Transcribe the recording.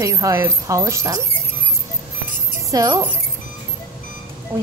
Show you how I would polish them. So we